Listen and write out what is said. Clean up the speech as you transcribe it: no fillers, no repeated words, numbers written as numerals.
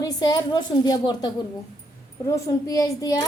মরিচের রসুন দিয়া ভর্তা করব, রসুন পেঁয়াজ দিয়া।